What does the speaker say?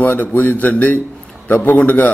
వారిని పూజించండి. తప్పకుండా.